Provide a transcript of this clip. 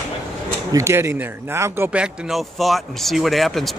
You're getting there. Now go back to no thought and see what happens.